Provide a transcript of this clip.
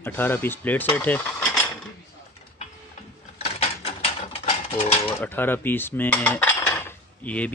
18 piece plate set है और 18 piece में ये भी।